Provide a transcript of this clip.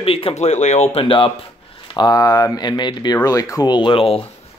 Be completely opened up and made to be a really cool little